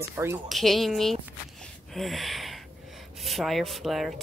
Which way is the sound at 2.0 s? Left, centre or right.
Centre.